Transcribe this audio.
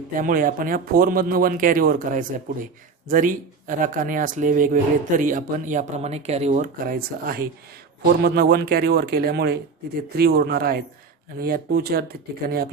त्यामुळे आपण या फोरमधनं one carry over करायचं आहे पुढे. जरी रकाने असले वेगवेगळे तरी आपण याप्रमाणे कॅरी ओव्हर करायचं आहे. फोरमधनं one carry over केल्यामुळे तिथे थ्री उरणार आहेत आणि या टूच्या ठिकाणी.